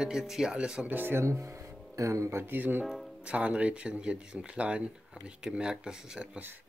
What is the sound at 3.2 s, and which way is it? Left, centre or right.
Speech, right.